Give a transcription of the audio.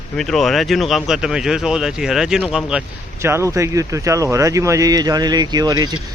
મિત્રો, હરાજીનું કામકાજ તમે જોઈ શકો છો, હરાજીનું કામકાજ ચાલુ થઈ ગયું. તો ચાલો હરાજીમાં જઈએ, જાણી લઈએ કેવા રહે છે.